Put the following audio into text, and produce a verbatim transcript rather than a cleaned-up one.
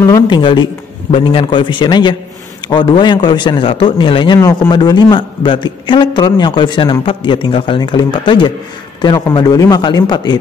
Teman-teman tinggal dibandingkan koefisien aja. O dua yang koefisiennya satu nilainya nol koma dua lima, berarti elektron yang koefisien empat ya tinggal kali kali empat aja. Berarti nol koma dua lima kali empat.